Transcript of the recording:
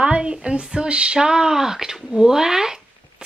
I am so shocked. What?